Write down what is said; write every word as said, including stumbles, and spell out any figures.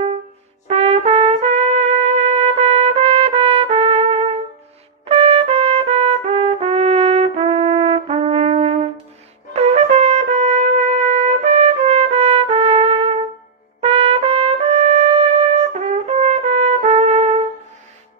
(no speech)